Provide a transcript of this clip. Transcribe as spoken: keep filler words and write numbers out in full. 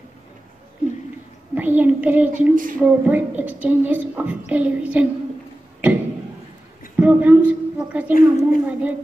By encouraging global exchanges of television programs focusing among other.